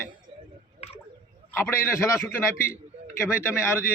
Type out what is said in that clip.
આપણે એને સલાહ સૂચન આપી કે ભાઈ, તમે આ રીતે.